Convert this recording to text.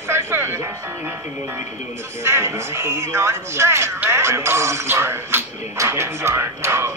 There's absolutely nothing more that we can do in this airport now, so we go over to and that way we can call the police again. And they can get back to us.